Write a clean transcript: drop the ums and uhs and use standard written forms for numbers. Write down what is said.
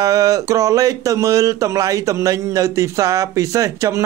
រក្រឡេកទៅមើលតម្លៃទំនិញនៅទីផ្សារពិសេសចំណ